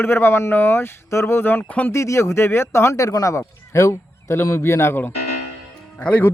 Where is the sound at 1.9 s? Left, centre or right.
Left.